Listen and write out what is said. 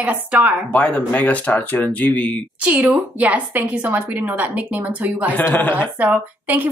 Megastar. By the megastar Chiranjeevi. Chiru, yes, thank you so much. We didn't know that nickname until you guys told us. So thank you.